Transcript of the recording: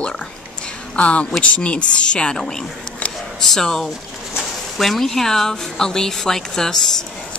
Which needs shadowing. So when we have a leaf like this,